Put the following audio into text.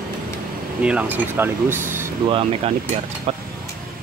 Ini langsung sekaligus dua mekanik biar cepat.